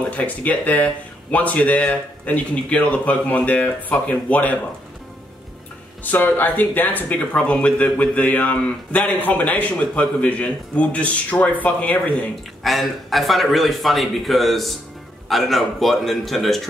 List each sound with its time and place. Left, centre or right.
0.1 s speech: centre
6.0 s speech: left
12.6 s a man's voice: centre